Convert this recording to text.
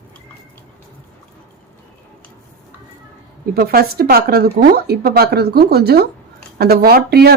இப்போ ஃபர்ஸ்ட் பார்க்குறதுக்கும் இப்போ பார்க்குறதுக்கும் கொஞ்சம் அந்த வாட்ரியாக.